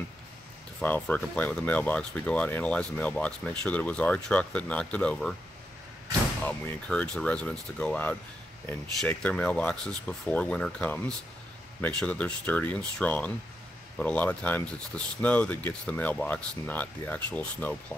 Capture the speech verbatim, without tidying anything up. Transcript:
To file for a complaint with the mailbox, we go out, analyze the mailbox, make sure that it was our truck that knocked it over. Um, we encourage the residents to go out and shake their mailboxes before winter comes, make sure that they're sturdy and strong. But a lot of times it's the snow that gets the mailbox, not the actual snow plow.